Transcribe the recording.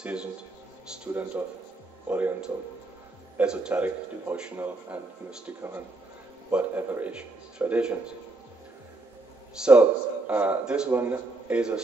Seasoned student of Oriental, esoteric, devotional, and mystical and whatever-ish traditions. So, this one is a